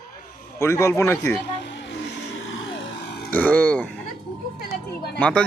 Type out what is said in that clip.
পরিকল্পনা কি? মাতা।